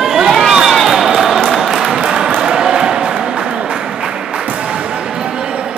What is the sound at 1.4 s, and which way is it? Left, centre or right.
Music, centre.